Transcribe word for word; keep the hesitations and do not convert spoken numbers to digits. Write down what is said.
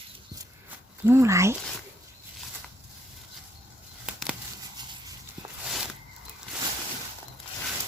ยุงหลาย